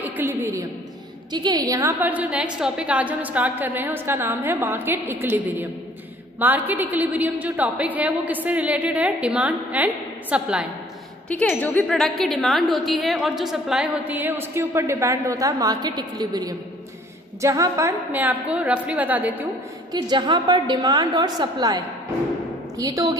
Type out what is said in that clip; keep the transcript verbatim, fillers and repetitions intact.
Equilibrium. ठीक है, यहाँ पर जो नेक्स्ट टॉपिक आज हम स्टार्ट कर रहे हैं उसका नाम है market equilibrium. Market equilibrium जो टॉपिक है वो किससे रिलेटेड है? Demand and supply. ठीक है, जो भी प्रोडक्ट की डिमांड होती है और जो सप्लाई होती है उसके ऊपर डिपेंड होता है मार्केट इक्विलिब्रियम। जहां पर मैं आपको रफली बता देती हूँ कि जहां पर डिमांड और सप्लाई, ये तो हो।